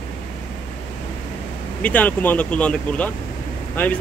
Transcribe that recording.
Bir tane kumanda kullandık burada. Hani biz